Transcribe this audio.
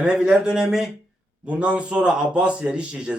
Emeviler dönemi. Bundan sonra Abbasileri işleyeceğiz.